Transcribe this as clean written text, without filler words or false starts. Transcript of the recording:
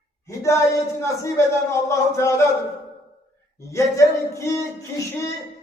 Hidayeti nasip eden Allahu Teala'dır. Yeter ki kişi.